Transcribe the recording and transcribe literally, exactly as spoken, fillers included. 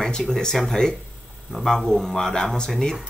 Anh chị có thể xem thấy nó bao gồm đá moissanite.